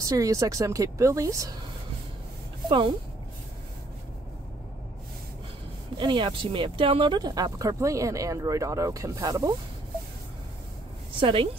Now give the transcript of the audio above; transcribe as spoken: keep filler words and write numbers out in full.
Sirius X M capabilities, phone, any apps you may have downloaded, Apple CarPlay and Android Auto compatible, settings.